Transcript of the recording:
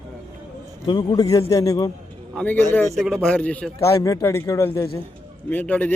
तुम्ही कुठे गेल त्या निघून? आम्ही गेलो तिकडं बाहेर देशात. काय मेटाडी केवढ्याला द्यायचे? मेटाडे.